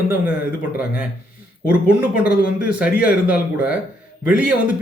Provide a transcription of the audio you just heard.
வந்து அவங்க இது பண்றாங்க. ஒரு பொண்ணு பண்றது வந்து சரியா இருந்தாலும் கூட வெளியே வந்து.